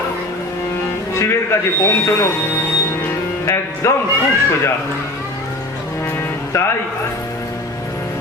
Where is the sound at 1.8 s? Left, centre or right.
Left.